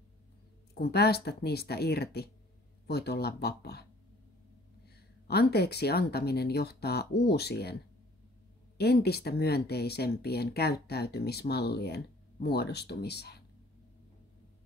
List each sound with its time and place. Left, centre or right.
0.7 s speech: left
4.8 s speech: left
8.7 s speech: left